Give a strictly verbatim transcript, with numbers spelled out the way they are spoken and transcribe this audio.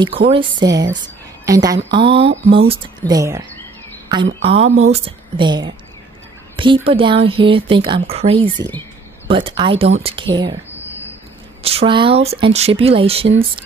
The chorus says, and I'm almost there. I'm almost there. People down here think I'm crazy, but I don't care. Trials and tribulations.